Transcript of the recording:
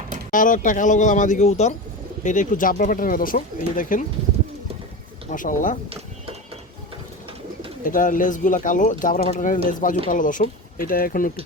আরও একটা কালো গলা মাদি কবুতর, এটা একটু জাবরা প্যাটার্নের দর্শক। এই যে দেখেন মাশাআল্লাহ, এটা লেজগুলা কালো, জাবরা প্যাটার্নের লেজ বাজু কালো দর্শক। এটা এখন একটু